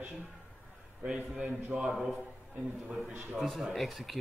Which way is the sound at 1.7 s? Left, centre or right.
Right.